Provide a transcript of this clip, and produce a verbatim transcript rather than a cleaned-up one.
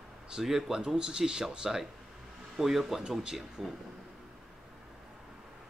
子曰：“管仲之器小哉！或曰：管仲简乎？”